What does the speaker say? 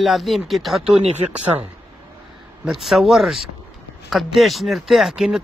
العظيم كي تحطوني في قصر ما تصورش قداش نرتاح كي.